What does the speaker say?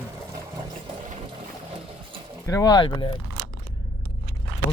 Відкривай, блядь.